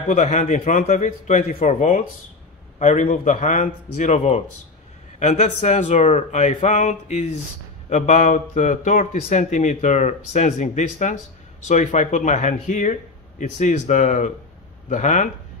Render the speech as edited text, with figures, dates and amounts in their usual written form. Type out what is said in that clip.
Put a hand in front of it, 24 volts. I remove the hand, 0 volts. And that sensor I found is about 30 centimeter sensing distance. So if I put my hand here, it sees the hand.